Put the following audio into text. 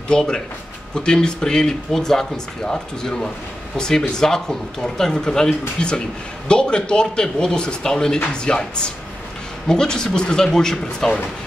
Dobre. Potem bi sprejeli podzakonski akt oziroma posebej zakon o tortah, v katerem bi pisali: dobre torte bodo sestavljene iz jajc. Mogoče si boste zdaj boljše predstavljali.